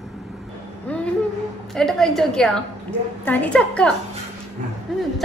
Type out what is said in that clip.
ഏട്ടൻ കഴിച്ചു നോക്കിയാ? തനി ചക്ക.